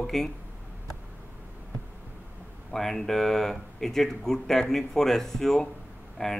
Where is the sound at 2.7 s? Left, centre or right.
Centre.